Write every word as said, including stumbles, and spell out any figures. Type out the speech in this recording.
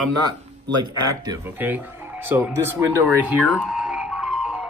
I'm not like active, okay? So this window right here,